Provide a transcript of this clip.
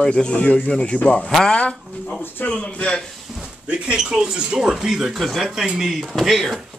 This is your unit you bought, huh? I was telling them that they can't close this door up either because that thing need air.